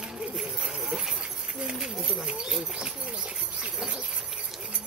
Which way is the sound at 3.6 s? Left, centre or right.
Right.